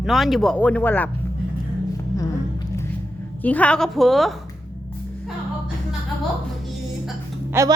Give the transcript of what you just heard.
นอนอยู่บ่ โอ้ นึกว่าหลับ กินข้าวกับเผอ ข้าวมากระบอกเมื่อกี้นี้ ไอ้